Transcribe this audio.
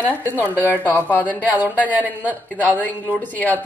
ഇടുന്നുണ്ട് കേട്ടോ. അപ്പൊ അതുകൊണ്ടാണ് ഞാൻ ഇന്ന് അത് ഇൻക്ലൂഡ് ചെയ്യാത്തത്.